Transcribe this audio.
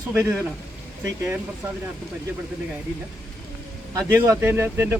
സുപരിചിതനാണ്. Shri KN പ്രസാദിനെ ആർക്കും പരിചയപ്പെടുത്തേണ്ട കാര്യമില്ല. അദ്ദേഹം അദ്ദേഹത്തിന്റെ